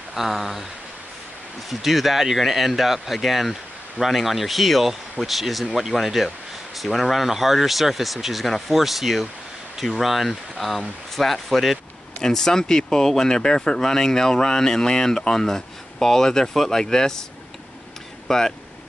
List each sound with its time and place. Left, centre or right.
0.1 s speech: centre
1.7 s speech: centre
12.2 s speech: centre
18.3 s speech: centre